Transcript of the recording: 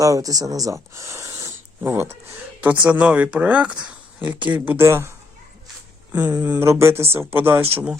Ставитися назад. От. То це новий проект, який буде робитися в подальшому.